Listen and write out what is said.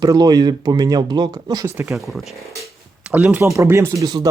І поміняв блок. Ну, щось таке, коротше. Одним словом, проблем собі создав.